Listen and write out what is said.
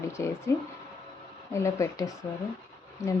చేసి ఇలా పెట్టేస్తారు. నేను.